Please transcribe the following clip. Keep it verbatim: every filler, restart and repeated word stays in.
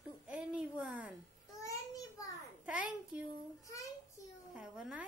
To anyone. To anyone. Thank you. Thank you. Have a nice.